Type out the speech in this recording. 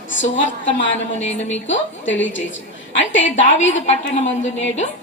సువర్తమానము నేను మీకు తెలియజేసి. అంటే దావీదు పట్టణమందు నేడు.